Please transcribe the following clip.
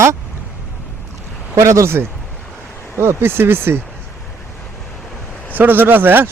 হ্যাঁ, কয়টা ধরছে? ও পিসি পিসি ছোট ছোট আছে, হ্যাঁ?